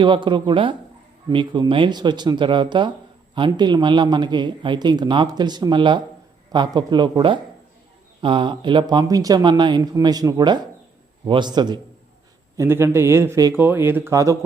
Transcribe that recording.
ఒక్కరు కూడా మీకు మెయిల్స్ వచ్చిన తర్వాత అంటిల్ మళ్ళీ మనకి I think నాకు తెలిసి మళ్ళీ పాపప్లో కూడా ఇలా పంపించామన్న ఇన్ఫర్మేషన్ కూడా వస్తుంది. ఎందుకంటే ఏది ఫేకో ఏది కాదో.